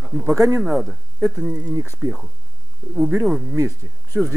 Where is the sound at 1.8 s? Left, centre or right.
Right.